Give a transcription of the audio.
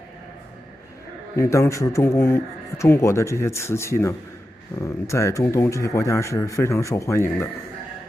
因为当时中国的这些瓷器呢，在中东这些国家是非常受欢迎的。